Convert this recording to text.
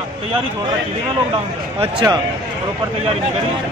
तैयारी छोड़ रखी थी मैं लॉकडाउन से। अच्छा। प्रॉपर तैयारी नहीं करी।